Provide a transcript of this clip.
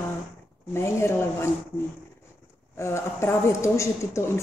Méně relevantní. A právě to, že tyto